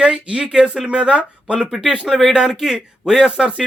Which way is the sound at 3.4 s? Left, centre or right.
Right.